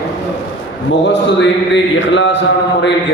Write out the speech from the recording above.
முகஸ்துதியின்றி இஹ்லாசான முறையில்.